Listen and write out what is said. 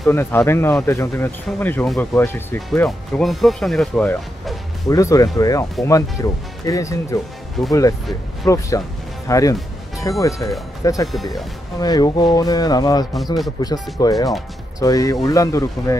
또는 400만원대 정도면 충분히 좋은 걸 구하실 수 있고요. 요거는 풀옵션이라 좋아요. 올뉴 소렌토예요. 5만 킬로, 1인 신조, 노블레스, 풀옵션, 4륜, 최고의 차예요. 새 차급이에요. 다음에 요거는 아마 방송에서 보셨을 거예요. 저희 올란도를 구매.